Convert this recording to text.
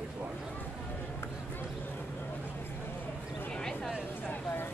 I thought it was.